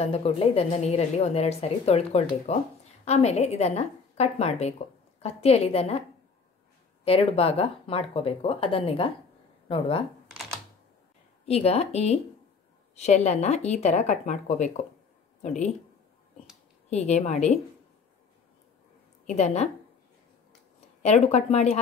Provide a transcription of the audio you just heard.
ತಂದ ಕೂಡಲೇ ಇದನ್ನು ನೀರಲ್ಲಿ ಒಂದೆರಡು ಸರಿ ತೊಳೆದುಕೊಳ್ಬೇಕು. ಆಮೇಲೆ ಇದನ್ನು ಕಟ್ ಮಾಡಬೇಕು. ಕತ್ತಿಯಲ್ಲಿ ಇದನ್ನು ಎರಡು ಭಾಗ ಮಾಡ್ಕೋಬೇಕು. ಅದನ್ನೀಗ ನೋಡುವ. ಈಗ ಈ ಶೆಲ್ಲನ್ನು ಈ ಥರ ಕಟ್ ಮಾಡ್ಕೋಬೇಕು ನೋಡಿ, ಹೀಗೆ ಮಾಡಿ ಇದನ್ನು ಎರಡು ಕಟ್ ಮಾಡಿ.